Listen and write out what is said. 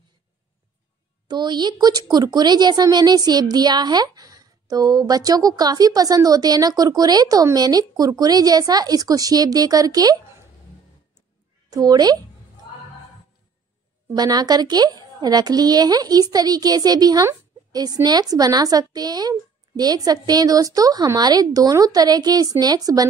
तो ये कुछ कुरकुरे जैसा मैंने शेप दिया है। तो बच्चों को काफ़ी पसंद होते हैं ना कुरकुरे, तो मैंने कुरकुरे जैसा इसको शेप दे करके थोड़े बना करके रख लिए हैं। इस तरीके से भी हम स्नैक्स बना सकते हैं। देख सकते हैं दोस्तों, हमारे दोनों तरह के स्नैक्स बन।